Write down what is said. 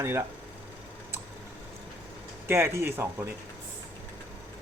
นี้ละ แก้ที่ไอ้สองตัวนี้